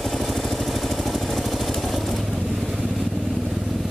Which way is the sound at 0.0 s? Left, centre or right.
Centre.